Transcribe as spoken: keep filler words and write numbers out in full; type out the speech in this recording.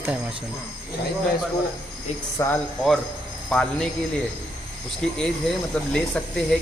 है माशाल्लाह। शाहिद भाई, इसको एक साल और पालने के लिए उसकी एज है, मतलब ले सकते हैं।